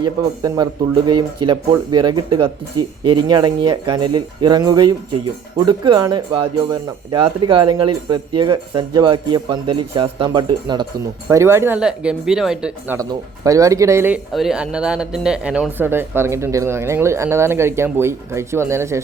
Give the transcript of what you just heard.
അയ്യപ്പ ഭക്തന്മാർ തുള്ളുകയും ചിലപ്പോൾ വിറകിട്ട് കത്തിച്ച് എരിഞ്ഞടങ്ങിയ കനലിൽ ഇറങ്ങുകയും ചെയ്യും. ഉടുക്ക് ആണ് വാദ്യോപകരണം. രാത്രി കാലങ്ങളിൽ പ്രത്യേക സജ്ജമാക്കിയ പന്തലിൽ ശാസ്താംപാട്ട് നടത്തുന്നു. പരിപാടി നല്ല ഗംഭീരമായിട്ട് നടന്നു. പരിപാടിക്കിടയിൽ അവർ അന്നദാനത്തിന്റെ അനൗൺസ് അവിടെ പറഞ്ഞിട്ടുണ്ടായിരുന്നു. അങ്ങനെ ഞങ്ങൾ അന്നദാനം കഴിക്കാൻ പോയി. കഴിച്ചു വന്നതിന് ശേഷം.